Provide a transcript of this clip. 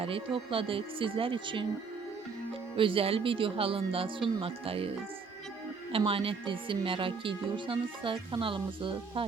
Topladık. Sizler için özel video halinde sunmaktayız. Emanet dizisi merak ediyorsanızsa kanalımızı takip